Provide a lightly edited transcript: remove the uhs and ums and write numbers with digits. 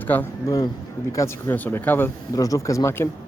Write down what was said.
Byłem w ubikacji, kupiłem sobie kawę, drożdżówkę z makiem.